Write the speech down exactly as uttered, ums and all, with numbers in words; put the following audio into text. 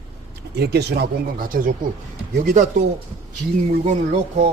이렇게 수납 공간 갖춰줬고, 여기다 또 긴 물건을 넣고.